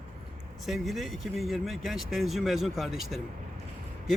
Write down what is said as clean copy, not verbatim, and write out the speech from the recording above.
Sevgili 2020 genç denizci mezun kardeşlerim.